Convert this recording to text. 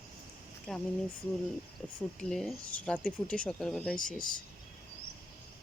কামিনী ফুল ফুটলে রাতে ফুটে সকালবেলায় শেষ।